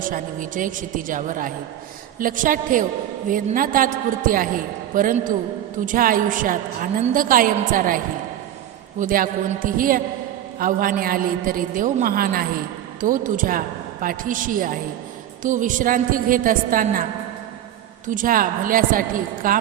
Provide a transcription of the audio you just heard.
आणि विजय क्षितिजावर आहेत. लक्षात ठेव, वेदना तात्पुरती आहे, परंतु तुझ्या आयुष्यात आनंद कायमचा राहील. उद्या कोणतीही आव्हाने आली तरी देव महान आहे, तो तुझ्या पाठीशी आहे. तू विश्रांती घेत असताना तुझ्या भल्यासाठी काम.